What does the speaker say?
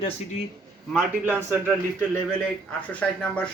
City Multiplan centre, লিফটের লেভেলে 860 number.